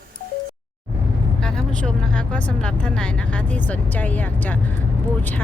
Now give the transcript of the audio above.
ค่ะท่านผู้ชมนะคะก็สำหรับท่านไหนนะคะที่สนใจอยากจะบูชา